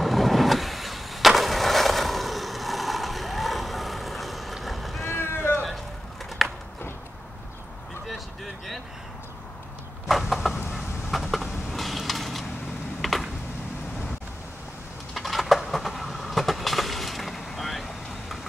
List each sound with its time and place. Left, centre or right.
0.0 s vehicle: centre
5.0 s vehicle: left
6.4 s a sound: centre
10.1 s vehicle: centre
10.7 s a sound: centre
13.0 s computer keyboard: centre
15.1 s train: centre